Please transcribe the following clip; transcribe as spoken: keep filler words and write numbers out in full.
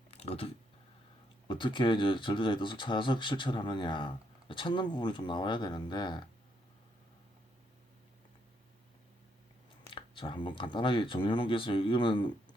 어떻게 어떻게 이제 절대자의 뜻을 찾아서 실천하느냐, 찾는 부분이 좀 나와야 되는데, 자, 한번 간단하게 정리해 놓은 게 있어요. 이거는.